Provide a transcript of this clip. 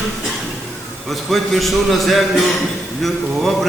Господь прийшов на землю в образі.